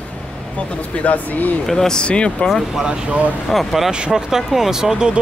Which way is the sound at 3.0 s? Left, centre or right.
Right.